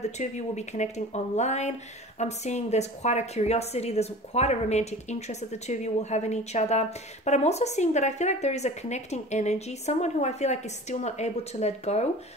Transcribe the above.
The two of you will be connecting online. I'm seeing there's quite a curiosity, there's quite a romantic interest that the two of you will have in each other. But I'm also seeing that I feel like there is a connecting energy, someone who I feel like is still not able to let go.